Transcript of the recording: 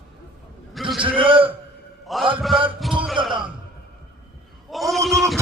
Gücünü Alper Tunga'dan, umudunu.